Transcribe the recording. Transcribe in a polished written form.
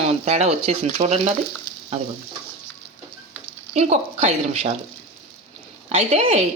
తేడా వచ్చేసింది చూడండి. అదిగోండి, ఇంకొక 5 నిమిషాలు అయితే.